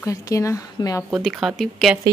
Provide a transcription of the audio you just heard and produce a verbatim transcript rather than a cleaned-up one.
करके ना मैं आपको दिखाती हूँ कैसे।